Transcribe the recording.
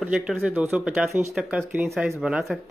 Projector से 250 inch तक का स्क्रीन साइज बना सकते।